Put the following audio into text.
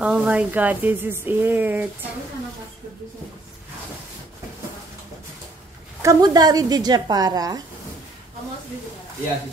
Oh my God, this is it. Kamu dari di Jepara? Iya.